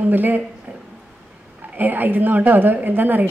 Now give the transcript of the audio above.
മുമ്പിൽ ഇരുന്നോണ്ടോ അതോ എന്താണെന്നറിയില്ല.